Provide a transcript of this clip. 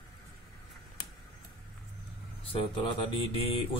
Setelah tadi di